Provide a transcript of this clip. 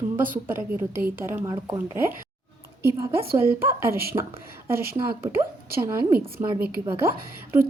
ತುಂಬ ಸೂಪರಾಗಿರುತ್ತೆ ಈ ಥರ ಮಾಡಿಕೊಂಡ್ರೆ. ಇವಾಗ ಸ್ವಲ್ಪ ಅರಶಿನ ಹಾಕ್ಬಿಟ್ಟು ಚೆನ್ನಾಗಿ ಮಿಕ್ಸ್ ಮಾಡಬೇಕು. ಇವಾಗ ರುಚಿ.